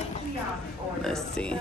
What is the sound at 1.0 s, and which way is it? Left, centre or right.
Speech, centre.